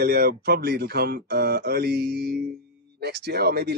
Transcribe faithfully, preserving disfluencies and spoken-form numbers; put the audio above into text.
Probably it'll come uh, early next year or maybe.